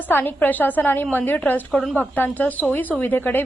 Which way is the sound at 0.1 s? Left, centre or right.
Left.